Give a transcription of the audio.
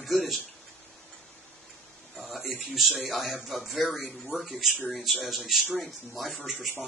Good is it? If you say, I have a varied work experience as a strength, my first response